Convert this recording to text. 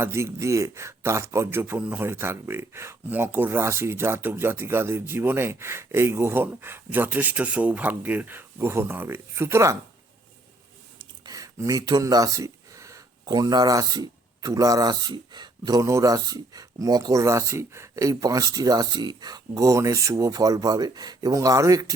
দিক দিয়ে তাৎপর্যপূর্ণ হয়ে থাকবে। মকর রাশির জাতক জাতিকাদের জীবনে এই গ্রহণ যথেষ্ট সৌভাগ্যের গ্রহণ হবে। সুতরাং মিথুন রাশি, কন্যা রাশি, তুলা রাশি, ধনু রাশি, মকর রাশি, এই পাঁচটি রাশি গ্রহণের শুভ ফল পাবে। এবং আরও একটি